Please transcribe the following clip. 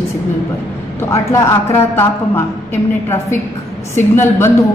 Signal પર. તો આટલા આકરા તાપમાં એમને ટ્રાફિક સિગ્નલ બંધ.